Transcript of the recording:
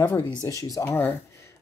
Whatever these issues are.